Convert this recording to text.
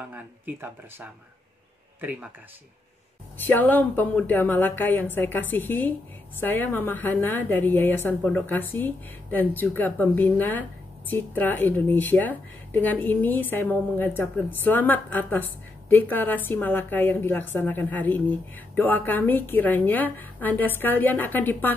Kita bersama. Terima kasih. Shalom pemuda Malaka yang saya kasihi, saya Mama Hana dari Yayasan Pondok Kasih dan juga pembina Citra Indonesia. Dengan ini saya mau mengucapkan selamat atas deklarasi Malaka yang dilaksanakan hari ini. Doa kami kiranya Anda sekalian akan dipakai.